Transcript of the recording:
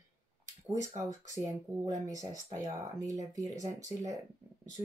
Kuiskauksien kuulemisesta ja sille.